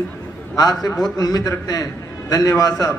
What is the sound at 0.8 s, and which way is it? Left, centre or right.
A man's voice, left.